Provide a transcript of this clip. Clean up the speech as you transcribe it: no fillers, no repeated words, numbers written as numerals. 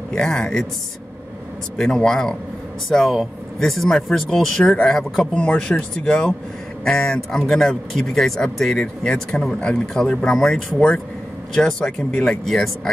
Yeah, it's been a while. So this is my first goal shirt. I have a couple more shirts to go, and I'm gonna keep you guys updated. Yeah, it's kind of an ugly color, but I'm wearing it for work just so I can be like, yes, I